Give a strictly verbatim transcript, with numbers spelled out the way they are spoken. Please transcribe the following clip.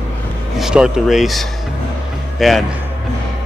You start the race and